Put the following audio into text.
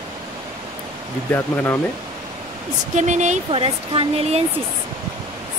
විද්‍යාත්මක නාමය? ස්ටෙමෙනෙයි ෆොරස්ට් කන්නෙලියෙන්සිස්.